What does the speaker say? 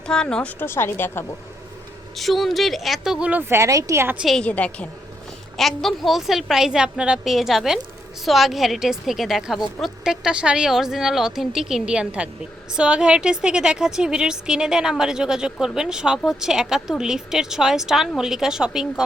নষ্ট শাড়ি দেখাবো। চুনরির এতগুলো ভ্যারাইটি আছে, এই যে দেখেন, একদম হোলসেল প্রাইসে আপনারা পেয়ে যাবেন। সোয়াগ হেরিটেজ থেকে দেখাবো। প্রত্যেকটা শাড়ি অরিজিনাল অথেন্টিক ইন্ডিয়ান থাকবে। সোয়াগ হেরিটেজ থেকে দেখাচ্ছি, ভিডিওর স্ক্রিনে দেওয়া নাম্বারে যোগাযোগ করবেন। সব হচ্ছে ৭১ লিফটের ৬ স্টান মল্লিকা শপিং।